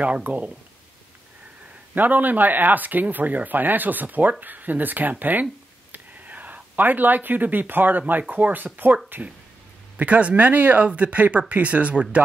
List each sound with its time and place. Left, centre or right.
0.0 s speech: right
2.0 s speech: right
5.2 s a sound: right
8.1 s speech: right
9.9 s speech: right